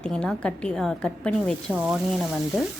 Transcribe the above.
பார்த்திங்கன்னா கட் பண்ணி வச்ச ஆனியனை வந்து.